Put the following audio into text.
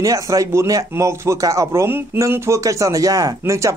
នាក់ស្រី4នាក់មកធ្វើការអប់រំនិងធ្វើកិច្ចសន្យានិងចាប់។